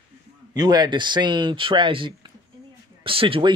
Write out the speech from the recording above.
You had the same tragic situation.